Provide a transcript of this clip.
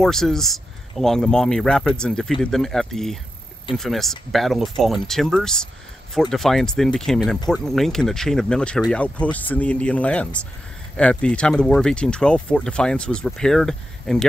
Forces along the Maumee Rapids and defeated them at the infamous Battle of Fallen Timbers. Fort Defiance then became an important link in the chain of military outposts in the Indian lands. At the time of the War of 1812, Fort Defiance was repaired and